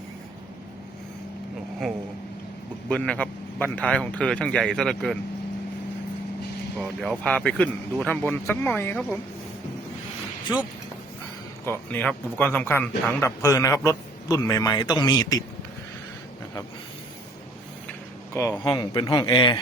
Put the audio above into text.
โอ้โห บึกบึนนะครับ บั้นท้ายของเธอช่างใหญ่ซะเหลือเกิน ก็เดี๋ยวพาไปขึ้นดูท่านบนสักหน่อยครับผม ชุบ ก็นี่ครับอุปกรณ์สำคัญถังดับเพลิงนะครับ รถรุ่นใหม่ ๆ ต้องมีติดนะครับ ก็ห้องเป็นห้องแอร์